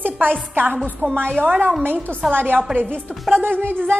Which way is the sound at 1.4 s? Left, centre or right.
Right.